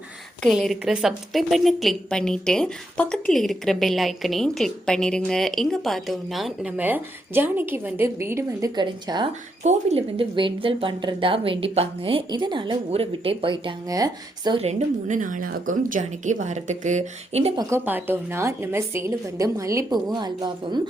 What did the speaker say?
கீழே இருக்கிற சப்ஸ்கிரைப் பட்டனை கிளிக் பண்ணிவிட்டு பக்கத்தில் இருக்கிற பெல் ஐக்கனையும் கிளிக் பண்ணிடுங்க. இங்கே பார்த்தோன்னா நம்ம ஜானகி வந்து வீடு வந்து கிடைச்சா கோவிலில் வந்து வேண்டுதல் பண்ணுறதா வேண்டிப்பாங்க. இதனால் ஊரை விட்டே போயிட்டாங்க. ஸோ 2-3 நாள் ஆகும் ஜானகி வாரத்துக்கு. இந்த பக்கம் பார்த்தோன்னா நம்ம சேலு வந்து மல்லிப்பூவும் அல்வாவும்.